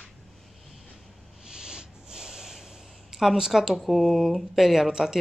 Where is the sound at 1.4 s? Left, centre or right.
Centre.